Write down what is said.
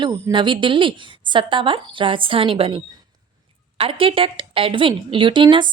નવી દિલ્હી સત્તાવાર રાજધાની બની. Architect Edwin Lutyens.